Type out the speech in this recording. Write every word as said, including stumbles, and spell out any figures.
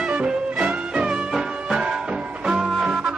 (no speech)